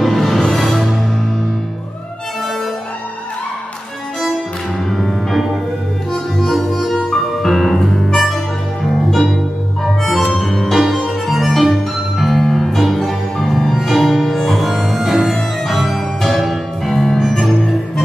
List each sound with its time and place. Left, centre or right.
0.0 s music: centre
4.8 s music: centre
6.5 s music: centre
10.3 s music: centre